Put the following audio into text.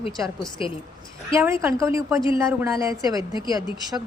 विचारपूस केली. यावेळी कणकवली उपजिल्हा रुग्णालयाचे वैद्यकीय अधीक्षक.